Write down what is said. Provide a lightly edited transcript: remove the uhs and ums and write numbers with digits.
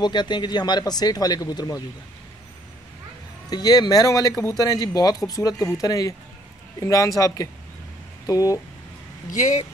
वो कहते हैं कि जी हमारे पास सेठ वाले कबूतर मौजूद हैं। तो ये मेहरों वाले कबूतर हैं जी, बहुत खूबसूरत कबूतर हैं ये इमरान साहब के। तो ये।